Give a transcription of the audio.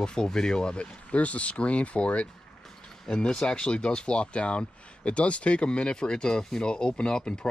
A full video of it. There's the screen for it, and this actually does flop down. It does take a minute for it to, you know, open up and